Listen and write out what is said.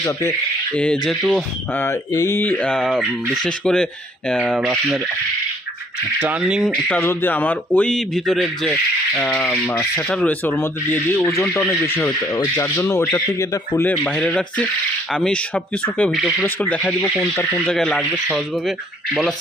যাতে যেহেতু এই বিশেষ করে আপনার টার্নিংটা যদি আমার ওই ভিতরের যে সেটার রয়েছে ওর মধ্যে দিয়ে দিই, ওজনটা অনেক বেশি হবে, যার জন্য ওইটা থেকে এটা খুলে বাইরে রাখছি। আমি সব কিছুকে ভিডিও ফুটেজ করে দেখা দিব কোন তার কোন জায়গায় লাগবে, সহজভাবে বলার।